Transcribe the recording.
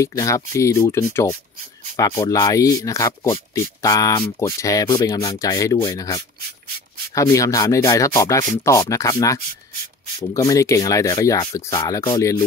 นะครับที่ดูจนจบ ฝากกดไลค์นะครับ กดติดตามกดแชร์เพื่อเป็นกำลังใจให้ด้วยนะครับ ถ้ามีคำถามใดๆถ้าตอบได้ผมตอบนะครับนะ ผมก็ไม่ได้เก่งอะไรแต่ก็อยากศึกษาแล้วก็เรียนรู้